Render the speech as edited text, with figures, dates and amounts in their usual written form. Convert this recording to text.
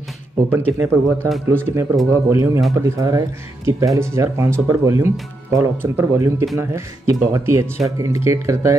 Open कितने पर हुआ था, क्लोज कितने पर होगा, वॉल्यूम यहाँ पर दिखा रहा है कि 42,500 पर volume, call option पर वॉल्यूम कितना है। ये बहुत ही अच्छा इंडिकेट करता है।